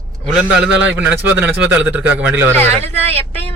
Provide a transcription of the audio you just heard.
உள்ள இருந்து அழுதாலாம் இப்ப நினைச்சு பார்த்து நினைச்சு பார்த்து அழுதுட்டு இருக்காங்க வண்டியில வர வர. அழுதா எப்பயும்.